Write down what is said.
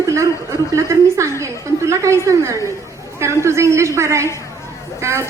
चुकलं रुकलं तर मी सांगेन, पण तुला काही सांगणार नाही, कारण तुझं इंग्लिश बरं आहे.